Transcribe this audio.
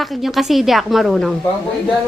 Akin yun kasi hindi ako marunong. Bangko.